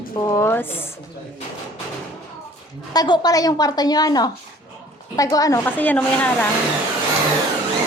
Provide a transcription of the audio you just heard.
Tapos, tago pala yung kwarto nyo, ano? Tago ano, kasi yan, oh, may harang.